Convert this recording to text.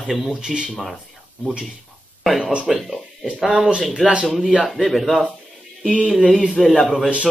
Hace muchísima gracia, muchísima. Bueno, os cuento. Estábamos en clase un día, de verdad, y le dice la profesora.